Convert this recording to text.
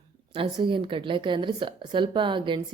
ಹಸುಗೇನು ಕಡಲೆಕಾಯಿ ಅಂದರೆ ಸ್ವಲ್ಪ ಗೆಣಸು.